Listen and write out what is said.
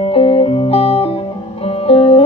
(no speech)